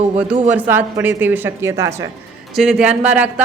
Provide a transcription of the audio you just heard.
વધુ વરસાદ પડે તેવી શક્યતા છે, જેને ધ્યાનમાં રાખતા.